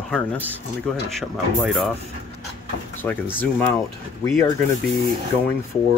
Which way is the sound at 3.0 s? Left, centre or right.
Centre.